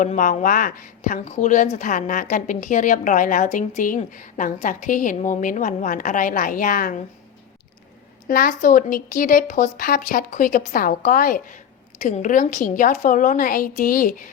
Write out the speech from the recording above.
มองว่าทั้งคู่เลื่อนสถานะกันเป็นที่เรียบร้อยแล้วจริงๆ หลังจากที่เห็นโมเมนต์หวานๆอะไรหลายอย่าง ล่าสุดนิกกี้ได้โพสต์ภาพแชทคุยกับสาวก้อย ถึงเรื่องขิงยอด follow ในไอจี